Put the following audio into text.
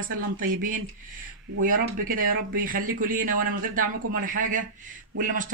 وسلم طيبين، ويا رب كده يا رب يخليكم لينا، وأنا من غير دعمكم ولا حاجة. واللي ما.